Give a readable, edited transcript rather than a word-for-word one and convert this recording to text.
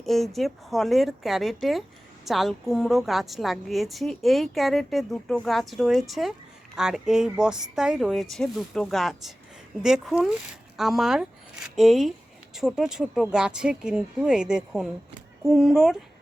এই যে ফলের ক্যারেটে চাল কুমড়ো গাছ লাগিয়েছি, এই ক্যারেটে দুটো গাছ রয়েছে আর এই বস্তায় রয়েছে দুটো গাছ। দেখুন আমার এই ছোট ছোট গাছে কিন্তু এই দেখুন কুমড়োর।